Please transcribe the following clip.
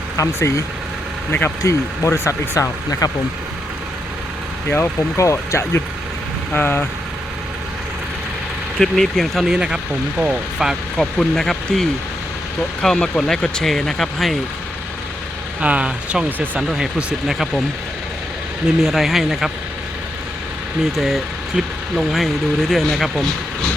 ทำสี นะครับที่บริษัทอีกสาวนะครับผม เดี๋ยวผมก็จะหยุด คลิปนี้เพียงเท่านี้นะครับ ผมก็ฝากขอบคุณนะครับที่ เข้ามากดไลค์กดแชร์นะครับให้ ช่องเสกสรรรถแห่ภูสิทธิ์นะครับผม ไม่มีอะไรให้นะครับ มีแต่คลิปลงให้ดูเรื่อยๆนะครับผม